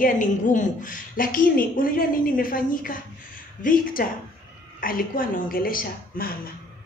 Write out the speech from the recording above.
Ni ngumu, lakini unajua nini imefanyika? Victor alikuwa anaongelesha mama.